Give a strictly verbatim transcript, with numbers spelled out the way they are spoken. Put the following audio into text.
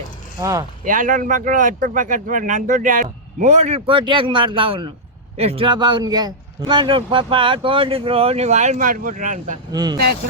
ಹಾ. ಎರಡೊಂದು ಮಕ್ಕಳು ಹತ್ತು ರೂಪಾಯಿ ಖರ್ಚು ಮಾಡಿ ನನ್ನ ದುಡ್ಡು ಯಾರು? ಮೂರು ಕೋಟಿಯಾಗಿ ಮಾರ್ದ ಅವನು. ಎಷ್ಟು ಲಾಭ ಅವನಿಗೆ? ಪಾಪ ತೊಗೊಂಡಿದ್ರು, ನೀವು ಹಾಳು ಮಾಡ್ಬಿಟ್ರ ಅಂತ. ಹ್ಮ್. ಹೆಸ್ರು.